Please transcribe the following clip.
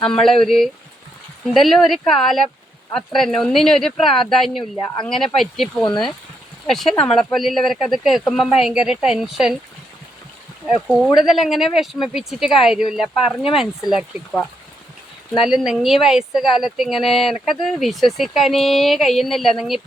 നമ്മളെ ഒരു എന്തെല്ലാം ഒരു കാലം അത്ര തന്നെ, ഒന്നിനൊരു പ്രാധാന്യമില്ല, അങ്ങനെ പറ്റിപ്പോന്ന്. പക്ഷെ നമ്മളെപ്പോലെയുള്ളവർക്കത് കേൾക്കുമ്പം ഭയങ്കര ടെൻഷൻ. കൂടുതലങ്ങനെ വിഷമിപ്പിച്ചിട്ട് കാര്യമില്ല, പറഞ്ഞ് മനസ്സിലാക്കിക്കുക. എന്നാലും നിങ്ങീ വയസ്സ് കാലത്ത് ഇങ്ങനെ എനിക്കത് വിശ്വസിക്കാനേ കഴിയുന്നില്ല. നിങ്ങ.